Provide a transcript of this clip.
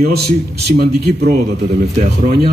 Σημειώσει σημαντική πρόοδο τα τελευταία χρόνια.